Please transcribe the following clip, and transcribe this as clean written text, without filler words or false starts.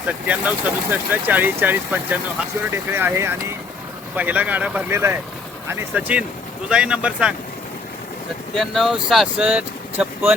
9767404095 हा किशोर ढेकळे आहे आणि पहिला गाडा भरलेला आहे. आणि सचिन, तुझाही नंबर सांग. 976656.